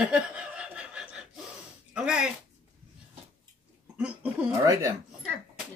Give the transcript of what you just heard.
Okay. All right then. Sure.